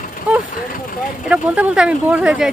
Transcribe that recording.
উফ, এটা বলতে বলতে আমি বোর হয়ে যাই।